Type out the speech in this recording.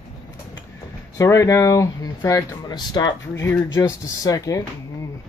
So right now, in fact, I'm going to stop for here just a second.